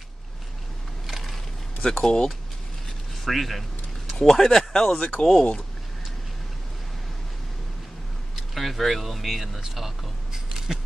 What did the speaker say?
Is it cold? Freezing. Why the hell is it cold? There's very little meat in this taco.